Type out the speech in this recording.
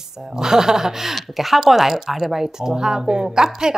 했어요. 이렇게 학원 아르바이트도 하고 네네. 카페.